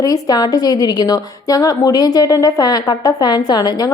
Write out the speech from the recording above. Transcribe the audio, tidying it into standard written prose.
3 start ചെയ്തിരിക്കുന്നു. ഞങ്ങൾ മുടിയൻ ചേട്ടന്റെ കട്ട ഫാൻസാണ്. ഞങ്ങൾ.